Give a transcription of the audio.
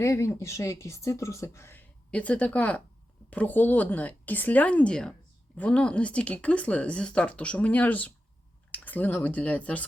Ревінь і ще якісь цитруси. І це така прохолодна кисляндія, воно настільки кисле зі старту, що мені аж слина виділяється, аж.